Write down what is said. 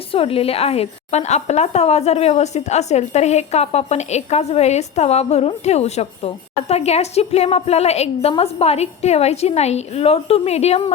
सोडलेले आहेत. पण आपला तवा जर व्यवस्थित असेल तर हे काप आपण एकाच वेळेस तवा भरून ठेवू शकतो. आता गॅसची फ्लेम आपल्याला एकदमच बारीक ठेवायची नाही, low to medium.